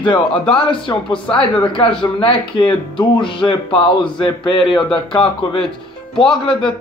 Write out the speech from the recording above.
Video, a danas ćemo posle, ajde da kažem, neke duže pauze, perioda, kako već pogledate.